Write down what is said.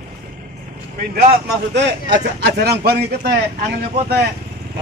Pindah maksudnya aja nang ban iki teh, angel nyopote.